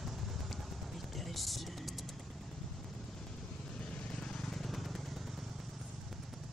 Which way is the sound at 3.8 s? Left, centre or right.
Left.